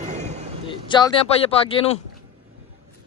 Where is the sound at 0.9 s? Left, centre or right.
Centre.